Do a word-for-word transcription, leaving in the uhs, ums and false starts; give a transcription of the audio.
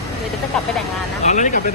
เดี๋ยวจะกลับไปแต่งงานนะ อ๋อแล้วนี่กลับไป